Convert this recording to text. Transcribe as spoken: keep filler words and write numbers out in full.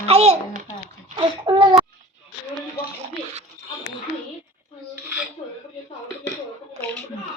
Ayo.